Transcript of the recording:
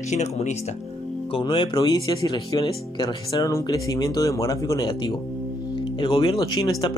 China comunista, con 9 provincias y regiones que registraron un crecimiento demográfico negativo. El gobierno chino está